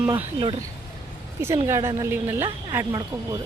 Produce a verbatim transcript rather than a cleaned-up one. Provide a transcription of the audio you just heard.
ನೋಡ್ರಿ, ಕಿಚನ್ ಗಾರ್ಡನಲ್ಲಿ ಇವನ್ನೆಲ್ಲ ಆ್ಯಡ್ ಮಾಡ್ಕೋಬೋದು.